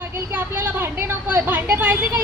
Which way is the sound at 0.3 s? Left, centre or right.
Right.